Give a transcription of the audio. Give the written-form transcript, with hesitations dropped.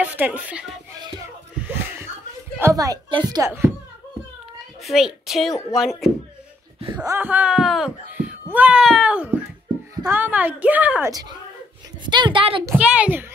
Distance. Alright, let's go. 3, 2, 1. Oh! Whoa! Oh my god! Let's do that again!